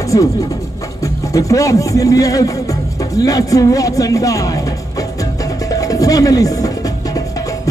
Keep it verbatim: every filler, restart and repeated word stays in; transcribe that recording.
To the crops in the earth left to rot and die. Families.